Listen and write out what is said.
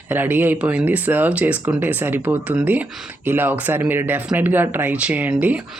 Ready అయిపోయింది. Serve చేసుకుంటే సరిపోతుంది. ఇలా ఒకసారి మీరు డెఫినెట్గా ట్రై చేయండి.